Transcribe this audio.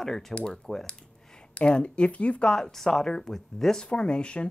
To work with. And if you've got solder with this formation,